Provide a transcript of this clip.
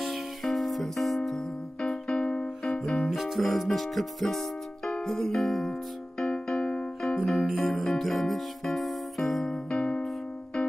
Festhält. Und nichts, was mich grad festhält. Und niemand, der mich festhält.